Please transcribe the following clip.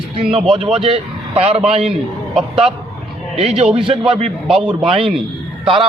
বিস্তীর্ণ বজবজে তার বাহিনী, অর্থাৎ এই যে অভিষেক বাবুর বাহিনী, তারা।